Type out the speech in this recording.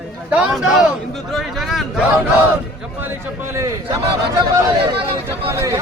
హిందూ ద్రోహి జగన్ చెప్పాలి, చెప్పాలి, చెప్పాలి, చెప్పాలి.